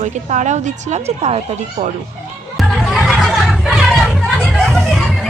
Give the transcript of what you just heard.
সবাইকে তাড়াও দিচ্ছিলাম যে তাড়াতাড়ি করো।